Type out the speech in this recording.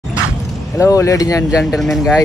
Hello ladies and gentlemen guys.